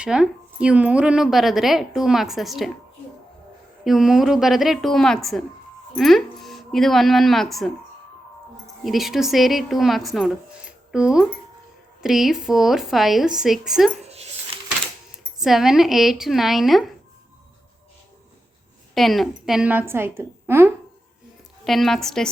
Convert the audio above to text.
ಇವು ಮೂರನ್ನು ಬರೆದ್ರೆ 2 ಮಾರ್ಕ್ಸ್ ಅಷ್ಟೆ. ಇವು ಮೂರು ಬರೆದ್ರೆ 2 ಮಾರ್ಕ್ಸ್. ಇದು 1 1 ಮಾರ್ಕ್ಸ್. ಇದಿಷ್ಟು ಸೇರಿ 2 ಮಾರ್ಕ್ಸ್ ನೋಡು. 2, 3, 4, 5, 6, 7, 8, 9, 10. 10 ಮಾರ್ಕ್ಸ್ ಆಯಿತು. 10 marks test.